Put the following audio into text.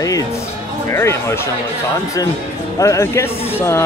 It's very emotional at times, and I guess.